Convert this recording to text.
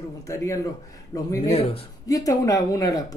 Preguntarían los mineros. Y esta es una de las